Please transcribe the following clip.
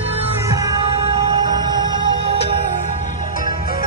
(no speech)